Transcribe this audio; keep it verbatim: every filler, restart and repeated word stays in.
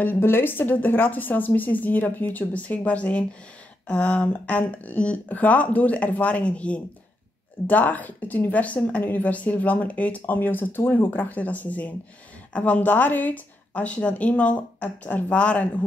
Beluister de, de gratis transmissies die hier op YouTube beschikbaar zijn. Um, en ga door de ervaringen heen. Daag het universum en de universele vlammen uit om jou te tonen hoe krachtig dat ze zijn. En van daaruit, als je dan eenmaal hebt ervaren hoe